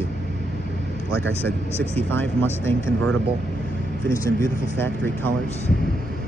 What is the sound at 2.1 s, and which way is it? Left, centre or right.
Speech, centre.